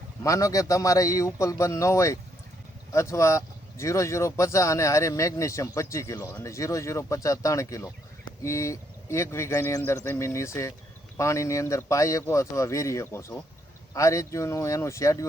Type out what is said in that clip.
માનો કે તમારે એ ઉપલબ્ધ ન હોય અથવા 0-0-50 અને હારે મેગ્નેશિયમ 25 કિલો અને 0-0-50 3 કિલો, એ એક વીઘાની અંદર તમે નીચે પાણીની અંદર પાઈ શકો અથવા વેરી શકો છો. આ રીતનું એનું શેડ્યુલ.